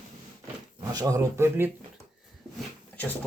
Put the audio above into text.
Наш агроперліт. Частково.